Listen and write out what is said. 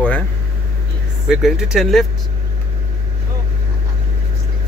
Eh? Yes. We're going to turn left. Oh.